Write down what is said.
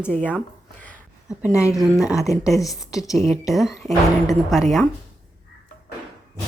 ചെയ്യാം. അപ്പം ഞാൻ ഇതൊന്ന് ആദ്യം ടേസ്റ്റ് ചെയ്തിട്ട് എങ്ങനെയുണ്ടെന്ന് പറയാം.